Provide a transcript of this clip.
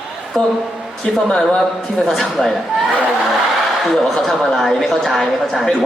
ก็คิดประมาณว่าพี่ไฟฟ้าทำอะไรอะอะไรอย่างเงี้ยคือแบบว่าเขาทำอะไรไม่เข้าใจไม่เข้าใจ หรือ